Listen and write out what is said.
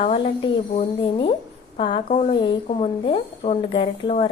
కావాలంటే ఈ బూందీని పాకంలో వేయకముందే 2 గరిటెల.